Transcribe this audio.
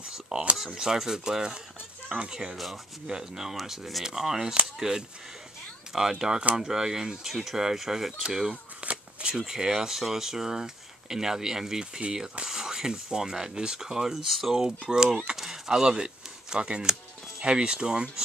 It's awesome. Sorry for the glare. I don't care though. You guys know when I said the name. Honest, good. Dark Armed Dragon, 2 Trash, Trash at 2, 2 Chaos Sorcerer, and now the MVP of the fucking format. This card is so broke. I love it. Fucking Heavy Storm.